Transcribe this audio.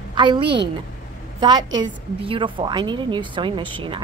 Eileen, that is beautiful. I need a new sewing machine.